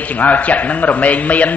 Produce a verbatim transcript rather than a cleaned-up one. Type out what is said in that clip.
ចង្អុលចិត្តនឹងរមែងមាន។